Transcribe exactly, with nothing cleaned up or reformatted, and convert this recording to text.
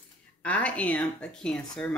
I am a Cancer.